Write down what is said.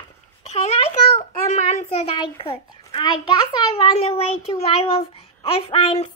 Can I go? And Mom said I could. I guess I run away to my room if I'm